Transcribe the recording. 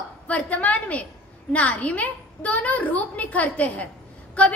वर्तमान में नारी में दोनों रूप निखरते हैं। कभी।